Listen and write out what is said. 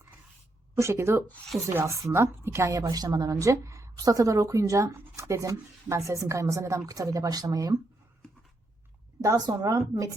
Bu şekilde uzuyor aslında hikayeye başlamadan önce. Bu satırları okuyunca dedim ben Sezgin Kaymaz'a neden bu kitabıyla başlamayayım. Daha sonra Metin